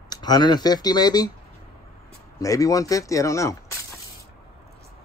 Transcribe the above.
150 maybe? Maybe 150, I don't know.